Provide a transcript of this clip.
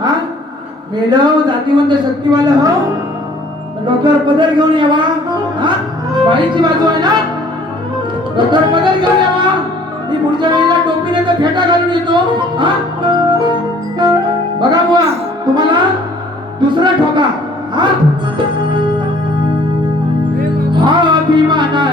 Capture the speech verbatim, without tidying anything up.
हा मेलो जातीवंत शक्तीवाला हो, तर डोक्यावर पदर घेऊन यावा. हा, बाईची बाजू आहे ना, डोक्यावर पदर घेऊन यावा. मी पुढच्या वेळेला टोपी नाही तर फेटा घालून येतो. हा बघा बुवा, तुम्हाला दुसरा ठोका. हा हा अभिमाना.